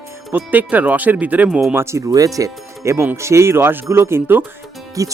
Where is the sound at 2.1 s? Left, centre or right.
Right.